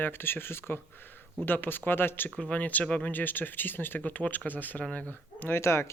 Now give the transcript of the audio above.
Jak to się wszystko uda poskładać, czy kurwa nie trzeba będzie jeszcze wcisnąć tego tłoczka zasranego. No i tak.